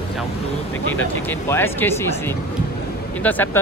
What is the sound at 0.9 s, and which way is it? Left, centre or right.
Speech, centre.